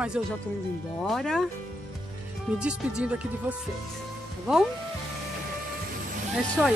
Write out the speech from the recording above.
Mas eu já tô indo embora, me despedindo aqui de vocês, tá bom? É só.